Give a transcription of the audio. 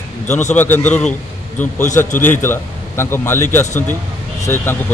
ଜନସେବା କେନ୍ଦ୍ରରୁ ଯେଉଁ ପଇସା ଚୋରି ହେଇଥିଲା, ତାଙ୍କ ମାଲିକ ଆସିଛନ୍ତି, ସେ ତାଙ୍କୁ।